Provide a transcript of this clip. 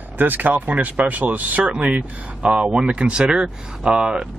This California Special is certainly one to consider.